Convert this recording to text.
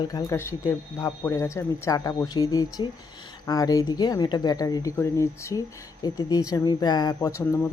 হালকা হালকা শীতের ভাব পড়ে গেছে। আমি চাটা বসিয়ে দিয়েছি। আর এইদিকে আমি একটা ব্যাটার রেডি করে নিচ্ছি। এতে দিয়েছি আমি পছন্দ মতো।